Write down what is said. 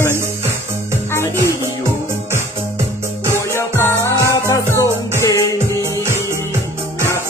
爱的礼物，我要把它送给你。那。